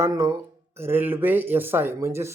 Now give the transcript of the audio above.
मित्रांनो, railway SI म्हणजे.